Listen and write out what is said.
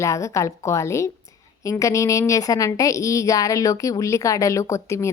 ఇలాగా కలుపుకోవాలి. ఇంకా నేనేం చేశానంటే ఈ గారెల్లోకి ఉల్లికాడలు, కొత్తిమీర.